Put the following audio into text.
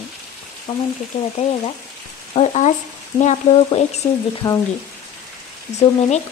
Comment करके बताइएगा। और आज मैं आप लोगों को एक चीज़ दिखाऊंगी जो मैंने।